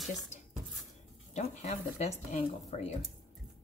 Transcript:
Just don't have the best angle for you.